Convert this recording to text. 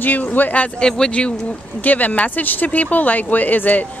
Would you give a message to people? Like, what is it?